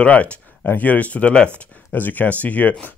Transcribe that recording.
Right, and here is to the left, as you can see here.